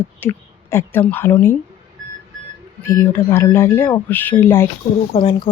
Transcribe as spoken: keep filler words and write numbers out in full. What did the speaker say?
সত্যি একদম ভালো নেই। ভিডিওটা ভালো লাগলে অবশ্যই লাইক করো, কমেন্ট করো।